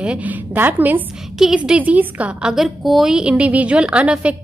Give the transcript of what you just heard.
That means कि इस disease का अगर कोई इंडिविजुअल अनअफेक्टेड।